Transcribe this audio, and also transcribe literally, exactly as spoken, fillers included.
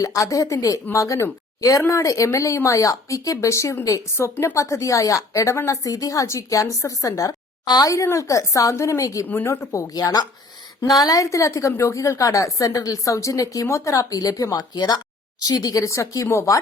അദ്ദേഹത്തിന്റെ മകനും Eranad M L എയുമായ P K ബഷീറിന്റെ സ്വപ്ന പദ്ധതിയായ എടവണ്ണ സീതി ഹാജി ക്യാൻസർ സെന്റർ ആയിരങ്ങൾക്ക് സാന്ത്വനമേകി മുന്നോട്ടു പോവുകയാണ്. നാലായിരത്തിലധികം രോഗികൾക്കാണ് സെന്ററിൽ സൌജന്യ കീമോതെറാപ്പി ലഭ്യമാക്കിയത്. ശീതീകരിച്ച കീമോ വാർഡ്.